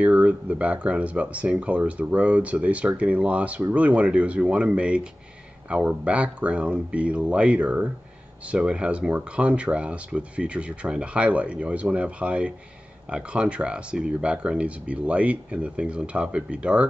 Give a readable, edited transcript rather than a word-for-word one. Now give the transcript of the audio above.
Here, the background is about the same color as the road, so they start getting lost. What we really want to do is we want to make our background be lighter so it has more contrast with the features we're trying to highlight. You always want to have high contrast. Either your background needs to be light and the things on top of it be dark,